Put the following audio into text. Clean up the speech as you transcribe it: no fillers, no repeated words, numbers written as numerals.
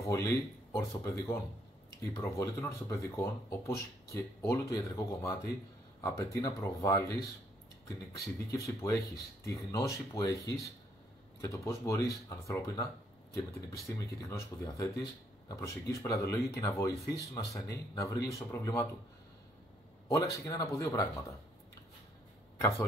Προβολή ορθοπαιδικών. Η προβολή των ορθοπαιδικών, όπως και όλο το ιατρικό κομμάτι, απαιτεί να προβάλλεις την εξειδίκευση που έχεις, τη γνώση που έχεις και το πώς μπορείς ανθρώπινα και με την επιστήμη και τη γνώση που διαθέτεις να προσεγγίσεις πελατολόγιο και να βοηθήσεις τον ασθενή να βρει λύση στο πρόβλημά του. Όλα ξεκινάνε από δύο πράγματα.